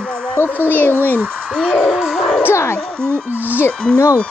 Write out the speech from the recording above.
Hopefully I win. Die. Yeah, no.